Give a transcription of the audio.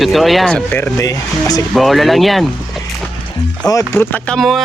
Totoo yan. Cosa perde. Bola lang yan. Oy, pruta kamo.